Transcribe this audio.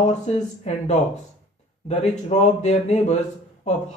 Horses and dogs. The rich rob their neighbors of.